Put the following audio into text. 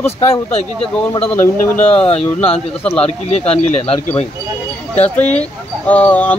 बस काय होत आहे की जे गव्हर्नमेंट आता नवीन नवीन योजना आणते, जसं लाडकी लेक आणलेली आहे, लाडकी बहीण, त्याचंही.